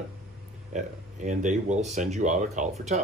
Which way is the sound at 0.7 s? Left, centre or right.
Right.